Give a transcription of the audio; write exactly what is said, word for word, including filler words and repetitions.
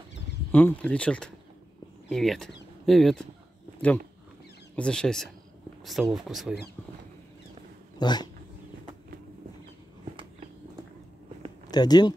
М, Ричард. Привет. Привет. Идем. Возвращайся в столовку свою. Давай. Ты один?